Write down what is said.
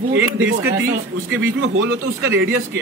एक डिस्क थी, उसके बीच में होल होता, उसका रेडियस क्या?